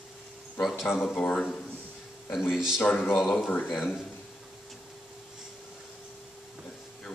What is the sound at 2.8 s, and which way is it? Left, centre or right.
Speech, left.